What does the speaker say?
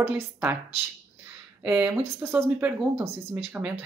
Orlistat. Muitas pessoas me perguntam se esse medicamento